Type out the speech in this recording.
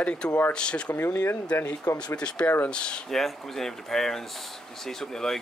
Heading towards his communion, then he comes with his parents. Yeah, comes in with the parents. You see something they like.